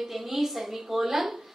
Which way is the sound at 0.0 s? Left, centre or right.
Centre.